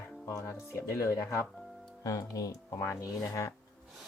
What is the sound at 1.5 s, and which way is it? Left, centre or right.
Music, centre.